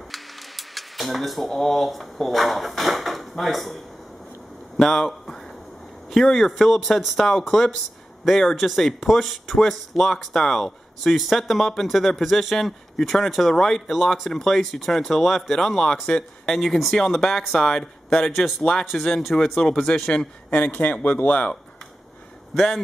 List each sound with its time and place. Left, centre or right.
0.1 s speech: centre
7.2 s speech: centre
16.5 s speech: centre
20.4 s speech: left
22.5 s speech: centre